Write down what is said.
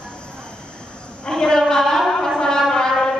Akhirul kalam, wassalamualaikum.